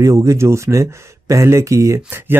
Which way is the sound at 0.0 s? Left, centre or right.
Right.